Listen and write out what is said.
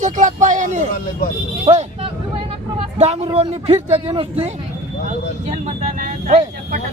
चिखलात पायाने होय, डांबर रोडनी फिरते ते नुसती. होय.